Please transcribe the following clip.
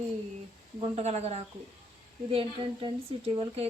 గుంటగలగరాకు. ఇది ఏంటంటే సిటీ వాళ్ళకి.